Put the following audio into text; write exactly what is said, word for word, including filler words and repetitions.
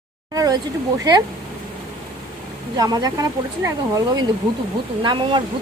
রয়েছে একটু বসে, জামা জাখানা পড়েছে না একদম হলগোবিন্দ ভূতু ভূতু নাম আমার ভূতু।